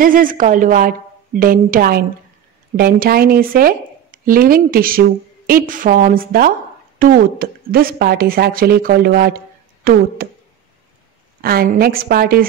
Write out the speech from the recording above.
This is called what? Dentine. Dentine is a living tissue. It forms the tooth. This part is actually called what? Tooth. And next part is